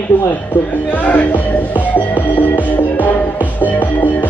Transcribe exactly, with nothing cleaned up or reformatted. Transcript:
Trung ơi.